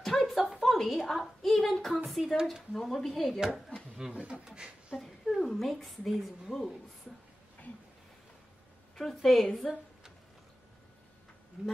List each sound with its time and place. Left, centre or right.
0.3 s a woman's voice: centre
4.1 s speech: right
4.5 s a sound: centre
5.0 s a woman's voice: centre
8.9 s a woman's voice: centre
11.6 s speech: centre